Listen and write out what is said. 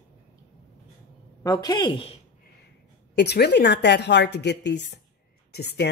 Okay, it's really not that hard to get these to stand.